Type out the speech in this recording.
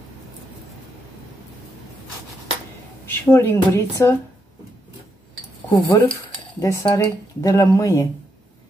Și o linguriță cu vârf de sare de lămâie.